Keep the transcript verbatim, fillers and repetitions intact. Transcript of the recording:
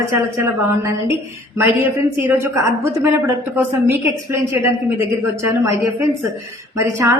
చాలా చాలా బాగున్నానండి. My dear friends, ఈ రోజు ఒక అద్భుతమైన ప్రొడక్ట్ కోసం మీకు ఎక్స్ప్లెయిన్ చేయడానికి మీ దగ్గరికి వచ్చాను. My dear friends, మరి చాలా.